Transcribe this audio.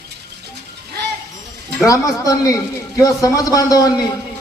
ग्रामस्थांनी किंवा समाज बांधवांनी.